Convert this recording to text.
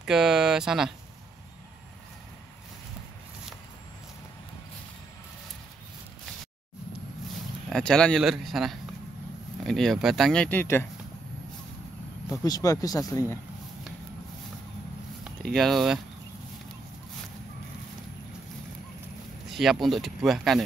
Ke sana. Nah, jalan ya lur ke sana. Ini ya batangnya ini udah bagus-bagus aslinya. Tinggal siap untuk dibuahkan ya.